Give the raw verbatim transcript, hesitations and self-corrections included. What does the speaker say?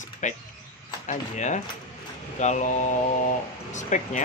Spek aja. Kalau speknya.